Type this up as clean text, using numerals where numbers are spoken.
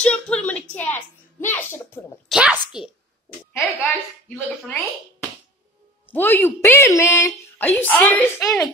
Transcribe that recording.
Should have put him in a cast. Man, I should have put him in a casket. Hey guys, you looking for me? Where you been, man? Are you serious? In the